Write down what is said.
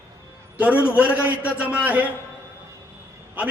तरुण वर्ग इथं जमा आहे. आम्ही.